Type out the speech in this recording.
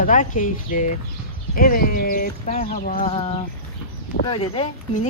Kadar keyifli. Evet, merhaba. Böyle de minik.